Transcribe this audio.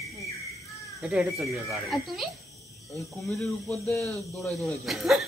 হেঁটে হেঁটে চলে যাবে। আর তুমি? ওই কুমিরের উপর দিয়ে দৌড়াই দৌড়াই চলে যাবে।